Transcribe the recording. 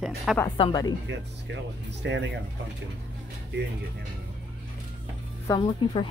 I bought somebody. You got the skeleton standing on a pumpkin. You didn't get him though. So I'm looking for